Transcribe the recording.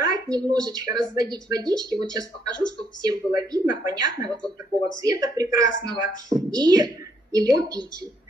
Немножечко разводить водички. Вот сейчас покажу, чтобы всем было видно, понятно, вот такого цвета прекрасного. И его пить.